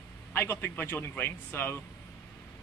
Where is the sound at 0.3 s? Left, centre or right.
Left.